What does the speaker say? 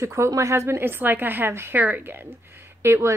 To quote my husband, it's like I have hair again. It was